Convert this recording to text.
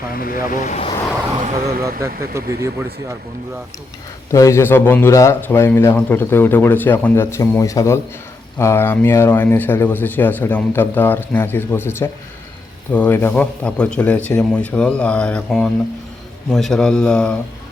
সবাই মিলে যাবো মহিষাদল রথ দেখতে। তো বেরিয়ে পড়েছি, আর বন্ধুরা আসুক। তো এই যে সব বন্ধুরা সবাই মিলে এখন টোটোতে উঠে পড়েছি, এখন যাচ্ছে মহিষাদল। আর আমি আর অয়নের সাইডে বসেছি, আর সাইডে অমিতাভ দা আর স্নেহাশিস বসেছে। তো এই দেখো, তারপর চলে যাচ্ছে যে মহিষাদল। আর এখন মহিষাদল।